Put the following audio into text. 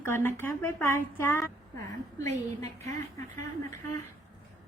ก่อนนะคะ บ๊ายบายจ้าสารเปลนะคะนะคะนะคะ